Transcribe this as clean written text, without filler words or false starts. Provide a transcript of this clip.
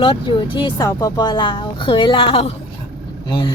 รถอยู่ที่ สปป.ลาว เขยลาว งง